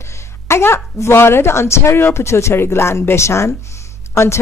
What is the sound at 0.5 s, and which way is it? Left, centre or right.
Speech, left.